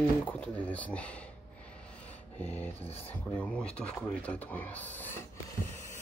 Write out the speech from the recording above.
ということでですね、これをもう一袋入れたいと思います。